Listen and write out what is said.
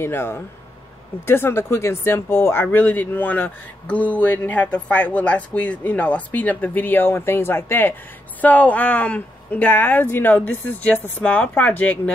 You know, just something quick and simple. I really didn't want to glue it and have to fight with like squeeze, you know, speeding up the video and things like that. So, guys, you know, this is just a small project.